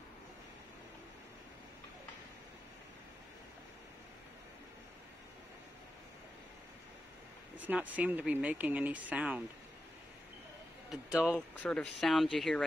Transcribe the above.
It's not seem to be making any sound. The dull sort of sound you hear.